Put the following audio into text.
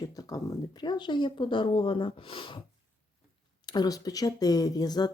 Така в мене пряжа є подарована. Розпочати в'язати.